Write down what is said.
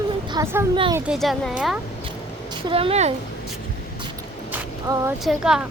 5명이 되잖아요. 그러면 제가.